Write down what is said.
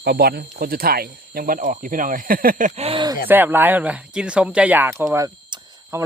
ปลาบอนคนสุดท้ายยังบันออกอยู่พี่น้องเลย แซ่บหลายคนไปกินสมใจอยากเพราะว่า